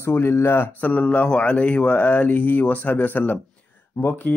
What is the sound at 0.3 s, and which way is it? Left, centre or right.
Speech, left.